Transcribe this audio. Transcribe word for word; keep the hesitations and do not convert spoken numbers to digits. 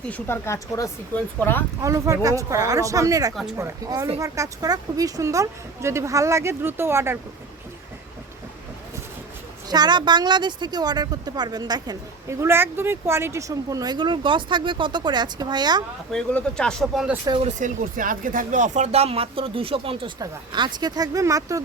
সুতার কাজ করা, সিকোয়েন্স করা। অল ওভার কাজ করা। আরো সামনে রাখেন। কাজ করা, ঠিক আছে? অল ওভার কাজ করা, খুবই সুন্দর। যদি ভাল লাগে দ্রুত অর্ডার করুন। সারা বাংলাদেশ থেকে অর্ডার করতে পারবেন। দেখেন, এগুলো একদমই কোয়ালিটি সম্পূর্ণ। এগুলোর গজ থাকবে কত করে আজকে ভাইয়া? আপু, এগুলো তো চারশো পঞ্চাশ টাকা করে সেল করছি, আজকে থাকবে অফার দাম মাত্র দুইশো পঞ্চাশ টাকা। আজকে থাকবে মাত্র।